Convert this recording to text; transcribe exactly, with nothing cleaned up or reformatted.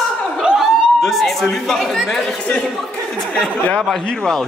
Dus Celine mag in mijn Ja, maar hier wel.